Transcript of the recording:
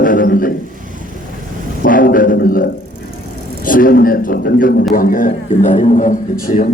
பேதமில்லை, பால் பேதமில்லை, சுய முன்னேற்றம், பெண்கள் முன்னேற்றாங்க. இந்த அறிமுகம் நிச்சயம்.